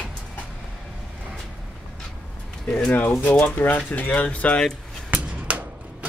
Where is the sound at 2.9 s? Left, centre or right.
Left.